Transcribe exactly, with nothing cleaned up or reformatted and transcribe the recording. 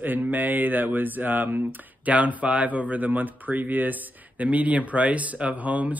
In May, that was um, down five over the month previous. The median price of homes